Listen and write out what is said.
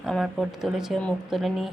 আমার ফটো তুলেছে, মুখ তোলেনি।